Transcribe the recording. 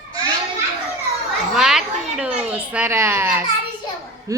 વાતુડો. સરસ.